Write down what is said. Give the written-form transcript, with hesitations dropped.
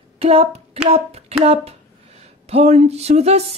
Clap, clap, clap. Point to the